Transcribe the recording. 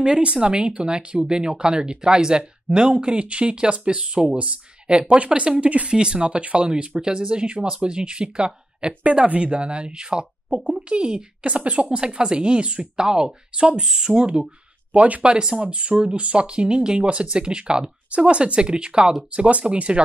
Primeiro ensinamento, né, que o Daniel Carnegie traz é: não critique as pessoas. Pode parecer muito difícil, né, eu tô te falando isso, porque às vezes a gente vê umas coisas e a gente fica pé da vida, né? A gente fala, pô, como que essa pessoa consegue fazer isso e tal? Isso é um absurdo. Pode parecer um absurdo, só que ninguém gosta de ser criticado. Você gosta de ser criticado? Você gosta que alguém seja